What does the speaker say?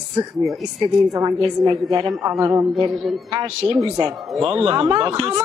Sıkmıyor. İstediğim zaman gezime giderim, alırım, veririm. Her şeyim güzel. Vallahi bakıyorsun.